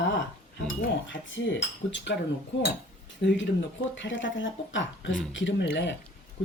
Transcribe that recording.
하고 같이 고춧가루 넣고 들기름 넣고 달달달달 볶아. 그래서 기름을 내.